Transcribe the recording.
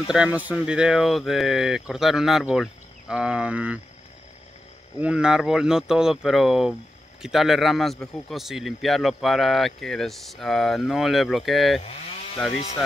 Traemos un video de cortar un árbol. Un árbol, no todo, pero quitarle ramas, bejucos y limpiarlo para que no le bloquee la vista.